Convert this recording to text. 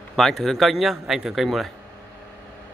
Và anh thử đường kênh nhá, anh thử kênh một này.